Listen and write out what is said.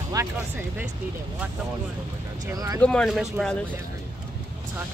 Like I'm saying, basically that walked up on Good morning, Miss Morales.